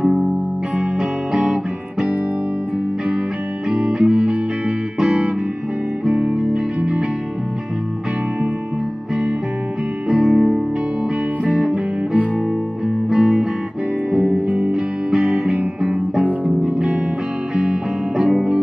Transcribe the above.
(no speech)